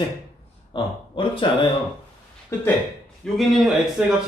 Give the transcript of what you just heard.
어렵지 않아요. 그때 여기 있는 x의 값이.